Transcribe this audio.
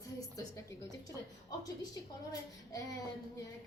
To jest coś takiego, dziewczyny. Oczywiście kolory.